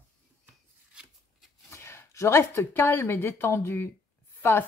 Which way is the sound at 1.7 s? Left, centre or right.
Left.